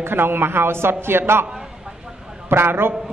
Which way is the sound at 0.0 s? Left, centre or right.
Right.